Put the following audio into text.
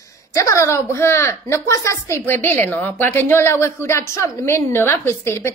ကဲသိးဒီး နကွၢ်စၢ် state ပှဲၤဘ့ၣ်လဲၣ်နီၤ, ပှၤကညီလၢအဝဲဃုဒၣ် Trump မ့ၢ်နၢၤဘၣ်ဖုး state တဘ့ၣ်